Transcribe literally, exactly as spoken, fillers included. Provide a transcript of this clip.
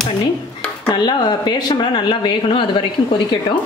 பண்ணி நல்லா பேரிச்சம்பழம் நல்லா வேகணும், அது வரைக்கும் கொதிக்கட்டும்.